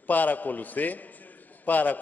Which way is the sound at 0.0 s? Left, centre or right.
Left.